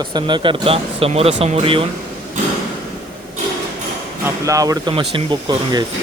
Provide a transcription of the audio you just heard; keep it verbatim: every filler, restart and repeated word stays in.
तसं न करता समोरासमोर येऊन आपलं आवडतं मशीन बुक करून घ्यायचं.